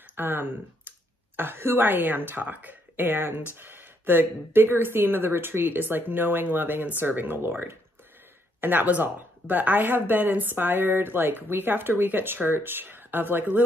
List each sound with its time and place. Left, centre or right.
0.1 s speech: right